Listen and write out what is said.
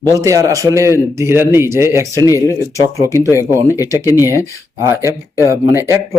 বলতে আর আসলে দ্বিধা নেই যে এক শ্রেণীর চক্র কিন্তু এখন এটাকে নিয়ে মানে এক।